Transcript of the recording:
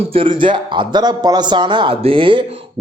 தெரிஞ்ச அதர பழசான அதே.